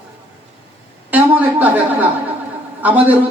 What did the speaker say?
এমন একটা ফিতনা আমাদের।